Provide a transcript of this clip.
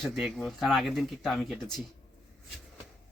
দেখবো, কারণ আগের দিন কেকটা আমি কেটেছি।